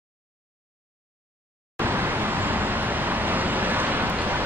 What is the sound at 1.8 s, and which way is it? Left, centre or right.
Vehicle, right.